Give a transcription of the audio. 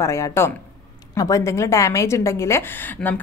പറയാം കേട്ടോ. അപ്പോൾ എന്തെങ്കിലും ഡാമേജ് ഉണ്ടെങ്കിൽ നമുക്ക്